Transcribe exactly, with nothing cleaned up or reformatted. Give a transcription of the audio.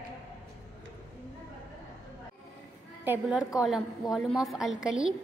Tabular column, volume of alkali.